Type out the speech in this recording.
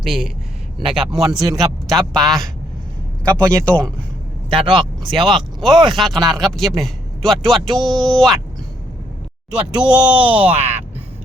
นี่นะครับ ม่วนซื่นครับ จับปลากับพ่อใหญ่โต้ง จัดออก เสียออก โอ้ย คักขนาดครับคลิปนี้ จวด จวด จวด จวด จวด